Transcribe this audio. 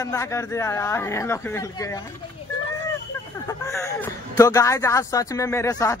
गंदा कर दिया यार ये लोग मिल के यार। तो गाइस आज सच में मेरे साथ।